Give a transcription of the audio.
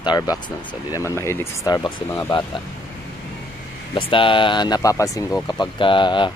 Starbucks, no? So di naman mahilig sa Starbucks yung mga bata. Basta napapansin ko kapag ka